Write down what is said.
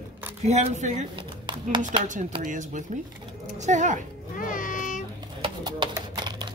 If you haven't figured, Lunastar 103 is with me. Say hi. Hi.